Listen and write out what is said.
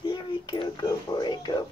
Here we go. Go for it. Go.